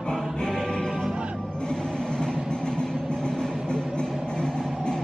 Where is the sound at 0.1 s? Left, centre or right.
Centre.